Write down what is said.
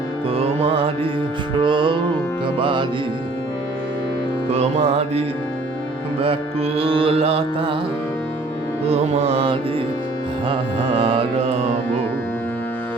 তোমারি শোক বাড়ি, তোমারি ব্যাকুলতা, তোমারি হাহারব।